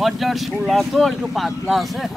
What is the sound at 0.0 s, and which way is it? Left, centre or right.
Speech, centre.